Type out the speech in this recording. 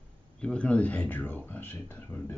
Keep working on this hedgerow. That's it. That's what I do.